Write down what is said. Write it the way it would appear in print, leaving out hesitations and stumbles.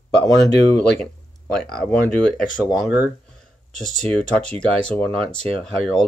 But I want to do I want to do it extra longer, just to talk to you guys and whatnot and see how you're all